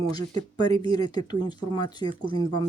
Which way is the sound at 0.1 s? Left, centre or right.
Centre.